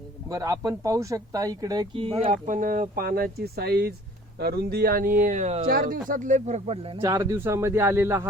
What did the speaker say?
बरं, आपण पाहू शकता इकडे की आपण पानाची साईज, रुंदी आणि 4 दिवसात लय फरक पडलाय ना. 4 दिवसामध्ये आलेला हा.